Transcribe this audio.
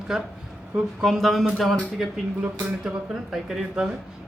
খুব কম দামের মধ্যে আমাদের থেকে প্রিন্টগুলো করে নিতে পারবেন পাইকারির দামে।